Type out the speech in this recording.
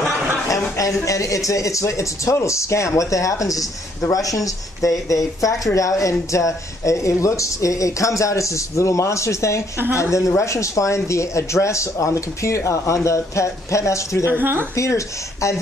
And it's a total scam. What that happens is the Russians, they factor it out, and it comes out as this little monster thing, and then the Russians find the address on the computer, on the Petmaster through their computers, and